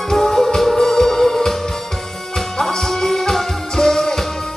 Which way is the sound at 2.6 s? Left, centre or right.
Centre.